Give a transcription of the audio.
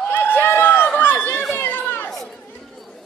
Гончарова, живи давай!